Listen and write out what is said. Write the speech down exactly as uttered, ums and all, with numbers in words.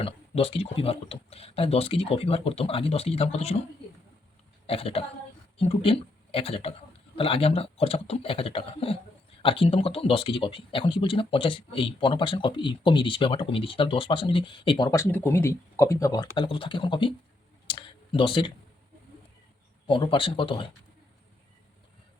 নাও, দশ KG coffee ব্যবহার করতাম। তাহলে দশ কেজি কফি ব্যবহার করতাম, আগে দশ কেজি দাম কত ছিল? এক হাজার টাকা, ইন্টু টেন এক হাজার টাকা। তাহলে আগে আমরা খরচা করতাম এক হাজার টাকা, হ্যাঁ, আর কিনতাম কত? দশ কেজি কফি। এখন কি বলছি না, পঁচাশি, এই পনেরো পার্সেন্ট কফি কমিয়ে দিচ্ছি, ব্যবহারটা কমিয়ে দিচ্ছি। তাহলে দশ পার্সেন্ট যদি, এই পনেরো পার্সেন্ট যদি কমিয়ে দিই কফির ব্যবহার, তাহলে কত থাকে এখন কফি? দশের পনেরো পার্সেন্ট কত হয়?